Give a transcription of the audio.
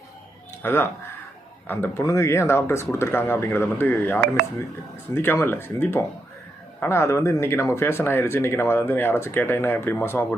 அதுதான் அந்த பொண்ணுங்க ஏன் அந்த ஆஃப் ட்ரெஸ் கொடுத்துருக்காங்க அப்படிங்கிறத வந்து யாருமே சிந்திக்காமல் இல்லை, சிந்திப்போம். ஆனால் அது வந்து இன்றைக்கி நம்ம ஃபேஷன் ஆயிடுச்சு. இன்றைக்கி நம்ம அதை வந்து யாராச்சும் கேட்டேன்னா இப்படி மோசமாக.